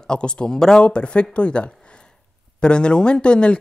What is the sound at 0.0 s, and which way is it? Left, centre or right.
Speech, centre.